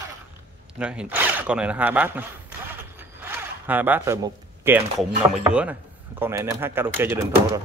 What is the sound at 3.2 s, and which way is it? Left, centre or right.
Speech, centre.